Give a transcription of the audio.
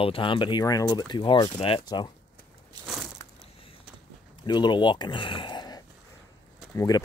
All the time, but he ran a little bit too hard for that, so do a little walking. We'll get up.